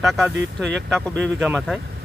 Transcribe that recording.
ટાંકા દીઠ એક ટાંકો 2 વીઘામાં થાય.